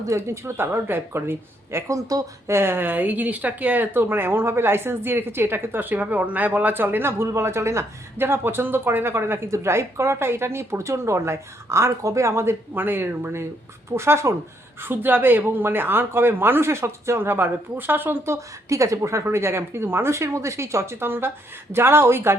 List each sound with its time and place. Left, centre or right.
0.0 s speech: right
1.9 s speech: right
2.5 s speech: right
8.2 s speech: right
14.8 s speech: right
18.3 s speech: right
19.2 s speech: right